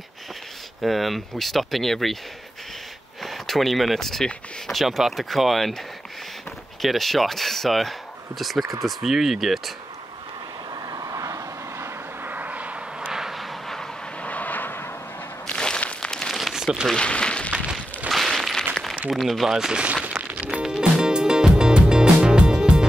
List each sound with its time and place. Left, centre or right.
0.8 s speech: centre
3.2 s speech: centre
6.8 s speech: centre
10.9 s vehicle: right
12.3 s vehicle: right
13.1 s vehicle: centre
14.2 s vehicle: left
15.4 s a sound: centre
16.3 s crumpling: centre
16.9 s speech: centre
18.1 s a sound: centre
19.0 s speech: centre
19.5 s a sound: centre
20.5 s music: centre